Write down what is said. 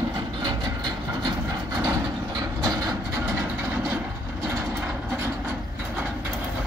(no speech)